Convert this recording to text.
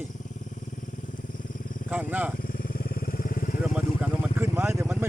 ข้างหน้า เรามาดูกันว่ามันขึ้นไหมแต่มันไม่